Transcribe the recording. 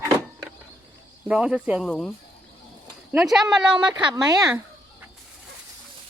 ร้องซะเสียงหลง น้องแชมป์มาลองมาขับไหมอ่ะ